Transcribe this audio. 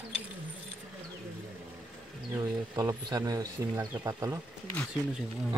यो तल पुछारमा यो सिम लाग्छ पातलो। सिनो सिम।